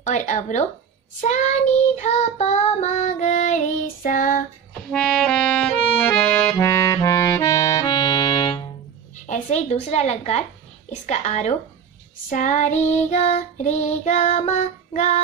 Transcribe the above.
और अवरोह सा नी धा प मा ग रे सा। ऐसे ही दूसरा अलंकार, इसका आरोह सा रे ग रे ग म ग।